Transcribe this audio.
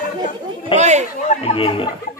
ஐயோ.